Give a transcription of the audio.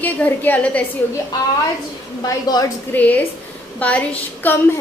के घर की हालत ऐसी होगी। आज by God's grace बारिश कम है।